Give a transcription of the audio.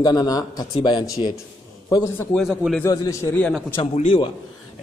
Na katiba ya nchi yetu. Kwa hivyo sasa kuweza kuelezewa zile sheria na kuchambuliwa.